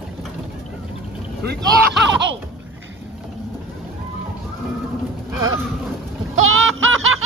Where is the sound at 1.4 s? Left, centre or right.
Right.